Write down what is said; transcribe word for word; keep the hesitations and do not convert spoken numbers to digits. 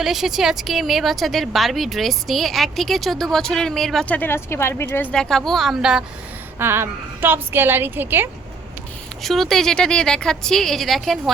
চলে এসেছি আজকে মেয়ে বাচ্চাদের বারবি ড্রেস নিয়ে। এক থেকে চোদ্দো বছরের মেয়ের বাচ্চাদের আজকে বারবি ড্রেস দেখাবো আমরা টপস গ্যালারি থেকে। শুরুতে যেটা দিয়ে দেখাচ্ছি, এই যে দেখেন।